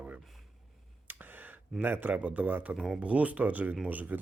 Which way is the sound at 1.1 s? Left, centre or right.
Right.